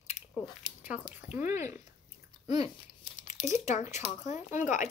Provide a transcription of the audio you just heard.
Oh, chocolate flake. Is it dark chocolate? Oh my god.